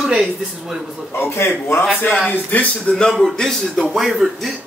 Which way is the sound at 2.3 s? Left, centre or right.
Left.